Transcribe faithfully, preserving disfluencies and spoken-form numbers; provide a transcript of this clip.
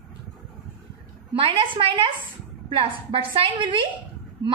Minus minus plus, but sign will be.